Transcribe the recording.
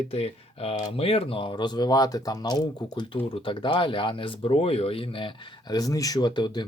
Мирно, розвивати там науку, культуру і так далі, а не зброю і не знищувати один.